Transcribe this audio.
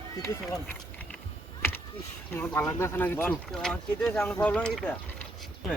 কি বল? আমার ভালো লাগতেছে না কিছু। কি আমার প্রবলেম কিটা?